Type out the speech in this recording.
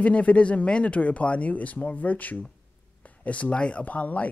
Even if it isn't mandatory upon you, it's more virtue. It's light upon light.